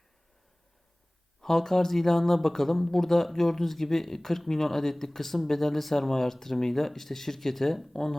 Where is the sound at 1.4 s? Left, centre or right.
Centre.